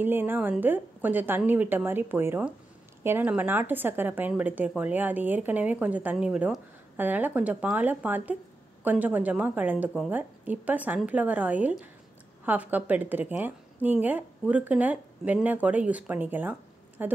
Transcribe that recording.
இல்லைன்னா வந்து கொஞ்சம் தண்ணி விட்ட மாதிரி போயிடும். ஏன்னா நம்ம நாட்டு சர்க்கரை பயன்படுத்தியிருக்கோம் இல்லையா, அது ஏற்கனவே கொஞ்சம் தண்ணி விடும். அதனால் கொஞ்சம் பாலை பார்த்து கொஞ்சம் கொஞ்சமாக கலந்துக்கோங்க. இப்போ sunflower oil half cup எடுத்திருக்கேன். நீங்கள் உருக்குன வெண்ணெய் கூட யூஸ் பண்ணிக்கலாம், அது.